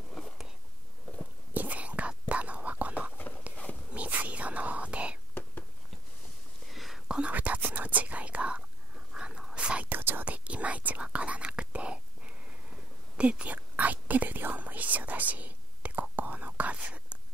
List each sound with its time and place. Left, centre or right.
1.5 s whispering: right
3.5 s a sound: centre
3.9 s whispering: centre
6.7 s whispering: centre
7.1 s whispering: centre